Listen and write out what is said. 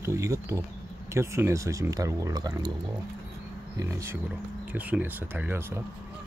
또 이것도 곁순에서 지금 달고 올라가는 거고, 이런 식으로 곁순에서 달려서.